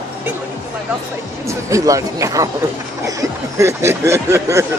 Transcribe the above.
He looking at you like, don't say shit to me. He like, no.